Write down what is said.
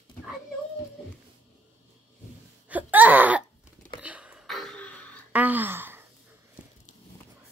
Ah.